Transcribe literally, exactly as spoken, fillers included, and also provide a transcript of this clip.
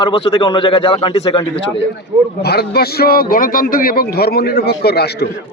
ভারতবর্ষ থেকে অন্য জায়গায় যারা কান্ট্রি সে কান্ট্রিতে চলে যাবে। ভারতবর্ষ গণতান্ত্রিক এবং ধর্মনিরপেক্ষ রাষ্ট্র।